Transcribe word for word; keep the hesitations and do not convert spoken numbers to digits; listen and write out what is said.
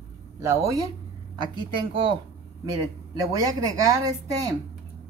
La olla. Aquí tengo, miren, le voy a agregar este.